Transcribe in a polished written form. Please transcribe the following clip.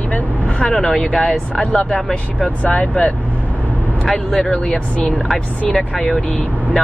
Even. I don't know, you guys. I'd love to have my sheep outside, but I literally have seen, I've seen a coyote.